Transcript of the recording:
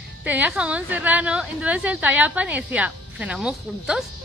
Tenía jamón serrano, entonces él traía pan y decía, ¿cenamos juntos?